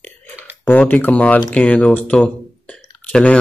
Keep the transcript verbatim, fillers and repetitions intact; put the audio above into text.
बहुत ही कमाल के हैं दोस्तों। चलें।